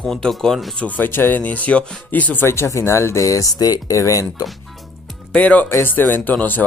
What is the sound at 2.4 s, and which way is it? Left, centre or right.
Speech, left.